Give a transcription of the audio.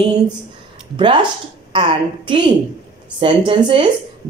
Means brushed and clean. Sentences.